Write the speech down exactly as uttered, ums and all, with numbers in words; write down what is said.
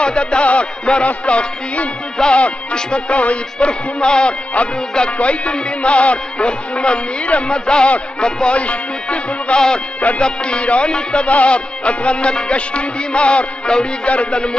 دار مرا ساختی انتظار، چشمکایت پر خمار، ابرو گکایدم بیمار، واسو من می‌رم مزار، با پایش بوت بلغار، کرده پیرانی تبار، از غمت گشتم بیمار، دوری گردن.